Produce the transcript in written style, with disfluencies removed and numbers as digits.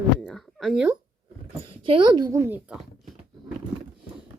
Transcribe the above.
아니요? 제가 누굽니까?